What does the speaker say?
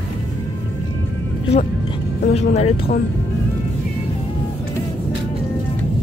Je m'en allais le prendre.